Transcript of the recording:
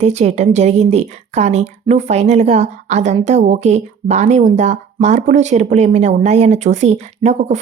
చేయటం జరిగింది. కానీ నువ్వు ఫైనల్గా అదంతా ఓకే బాగానే ఉందా, మార్పులు చేర్పులు ఏమైనా ఉన్నాయని చూసి నాకు ఒక